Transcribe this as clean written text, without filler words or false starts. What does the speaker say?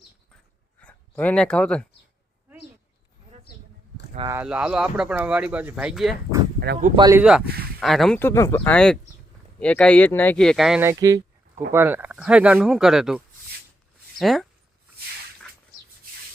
તો એને ખાવ તો. હા, હાલો હાલો, આપણે પણ વાડી બાજુ ભાગીએ. અને કુપાલી જો આ રમતું હતું, આ એક એક આ એક નાખી, એક આ નાખી. કુપાલ, હે ગાંડું, શું કરે તું? હે?